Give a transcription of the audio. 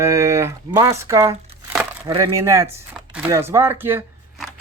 Маска, ремінець для зварки.